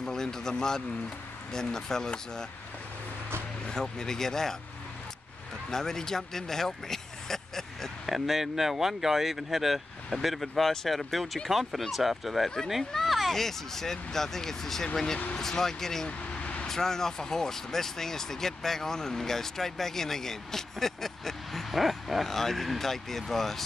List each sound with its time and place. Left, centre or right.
0.0 s speech: centre
3.6 s speech: centre
5.7 s speech: centre
8.1 s speech: centre
16.1 s vehicle: left
16.6 s speech: centre